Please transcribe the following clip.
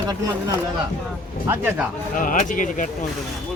Cut ಮಾಡ್ತೀನಿ. ಆಚೆ. 6 KG cut ಮಾಡ್ತೀನಿ.